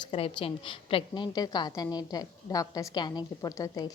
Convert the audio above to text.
Subscribe చేయండి. Pregnant కాదని doctor scanning రిపోర్ట్తో.